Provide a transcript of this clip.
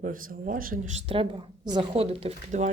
Зауваження, що треба заходити в підвал.